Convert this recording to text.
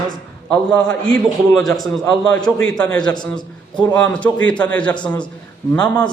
Allah'a iyi bir kul olacaksınız. Allah'ı çok iyi tanıyacaksınız. Kur'an'ı çok iyi tanıyacaksınız. Namaz.